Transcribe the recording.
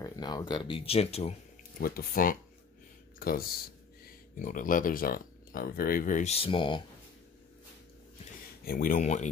All right, now we got to be gentle with the front because, you know, the leathers are very, very small and we don't want any